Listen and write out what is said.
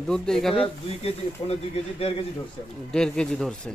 দুধ এই গাভীর? 2 KG, 1.75 KG, 1.5 KG ধরছে। 1.5 কেজি ধরছেন।